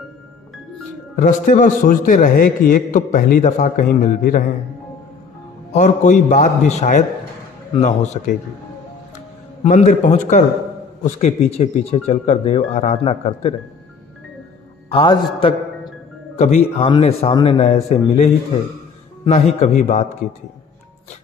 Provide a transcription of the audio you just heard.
रास्ते भर सोचते रहे कि एक तो पहली दफा कहीं मिल भी रहे हैं और कोई बात भी शायद न हो सकेगी। मंदिर पहुंचकर उसके पीछे पीछे चलकर देव आराधना करते रहे। आज तक कभी आमने सामने न ऐसे मिले ही थे, न ही कभी बात की थी।